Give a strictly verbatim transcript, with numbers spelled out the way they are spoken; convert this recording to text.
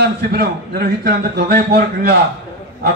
శిబిరం నిర్వహించినందుకు హృదయపూర్వకంగా.